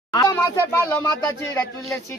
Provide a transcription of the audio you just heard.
ମାସେ ପାଲ ମାତା ଛିଡ଼ା ତୁଳସୀ।